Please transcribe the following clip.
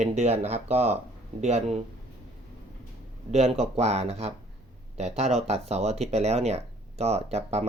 เป็นเดือนนะครับ ก็เดือนกว่าๆนะครับ แต่ถ้าเราตัดเสาร์อาทิตย์ไปแล้วเนี่ยก็จะประมาณ